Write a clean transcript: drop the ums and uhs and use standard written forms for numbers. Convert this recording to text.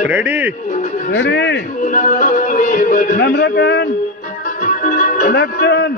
Ready? Ready. Member election.